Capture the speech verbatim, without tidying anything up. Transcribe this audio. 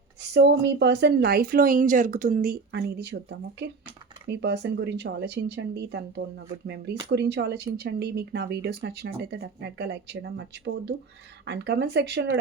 So మీ person లైఫ్లో ఏం జరుగుతుంది అనేది చూద్దాం. ఓకే, మీ పర్సన్ గురించి ఆలోచించండి, తనతో ఉన్న గుడ్ మెమరీస్ గురించి ఆలోచించండి. మీకు నా వీడియోస్ నచ్చినట్టయితే డెఫినెట్గా లైక్ చేయడం మర్చిపోవద్దు. అండ్ కమెంట్ సెక్షన్లో.